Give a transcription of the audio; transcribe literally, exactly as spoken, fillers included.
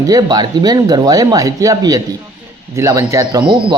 અંગે ભારતીબેન ગરવાએ માહિતી આપી હતી. જિલ્લા પંચાયત પ્રમુખ.